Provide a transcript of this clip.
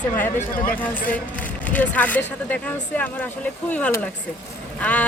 ভাইয়াদের সাথে দেখা হচ্ছে, প্রিয় স্যারদের সাথে দেখা হচ্ছে, আমার আসলে খুবই ভালো লাগছে। আর